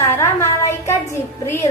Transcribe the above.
Malaikat Jibril.